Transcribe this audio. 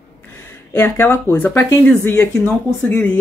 É aquela coisa, para quem dizia que não conseguiria